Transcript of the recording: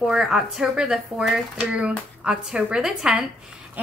For October the 4th through October the 10th.